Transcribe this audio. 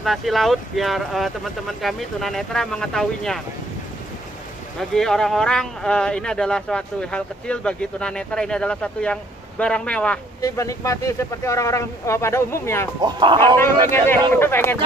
Transportasi laut biar teman-teman kami tunanetra mengetahuinya. Bagi orang-orang ini adalah suatu hal kecil, bagi tunanetra ini adalah suatu yang barang mewah. Menikmati seperti orang-orang pada umumnya. Karena pengen.